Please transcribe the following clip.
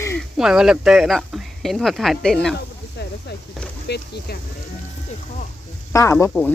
ห่วยว่าเล็บเตอะเนาะเห็นพอถ่ายเต้นเนาะ ใส่แล้วใส่ขี้เป็ดขี้ไก่ ใส่ข้อ ป้าบ่ปลูก